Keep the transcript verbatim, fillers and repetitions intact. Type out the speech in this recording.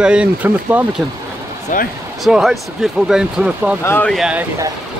Day in Plymouth Barbican. Sorry? It's all right, it's a beautiful day in Plymouth Barbican. Oh yeah, yeah.